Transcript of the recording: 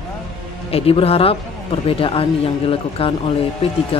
Edi berharap perbedaan yang dilakukan oleh P3